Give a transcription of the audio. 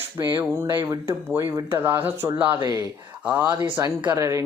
லக்ஷ்மி உன்னை விட்டு போய்விட்டதாக சொல்லாதே. ஆதிசங்கரரின்.